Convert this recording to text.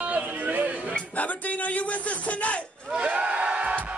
Aberdeen, are you with us tonight? Yeah!